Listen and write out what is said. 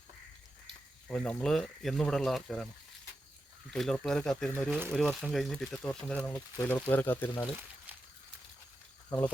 അപ്പോൾ നമ്മൾ എന്നും ഇവിടെ ഉള്ള ആൾക്കാരാണ്. തൊഴിലുറപ്പുകാരെ കാത്തിരുന്ന ഒരു വർഷം കഴിഞ്ഞ് പിറ്റത്തെ വർഷം വരെ നമ്മൾ തൊഴിലുറപ്പുകാരെ കാത്തിരുന്നാൽ നമ്മൾ.